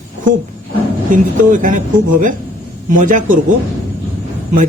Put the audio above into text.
খুব, হিন্দিতেও এখানে খুব হবে। মজা করব।